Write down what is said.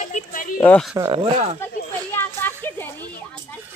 की परी आकाश के जरी।